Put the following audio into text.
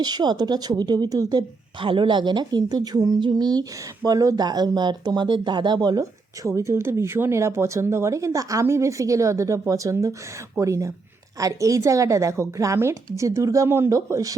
অবশ্য অতটা ছবি টবি তুলতে ভালো লাগে না, কিন্তু ঝুমঝুমি বলো আর তোমাদের দাদা বলো, ছবি তুলতে ভীষণ এরা পছন্দ করে, কিন্তু আমি বেসিক্যালি অতটা পছন্দ করি না। আর এই জায়গাটা দেখো, গ্রামের যে দুর্গা মণ্ডপ।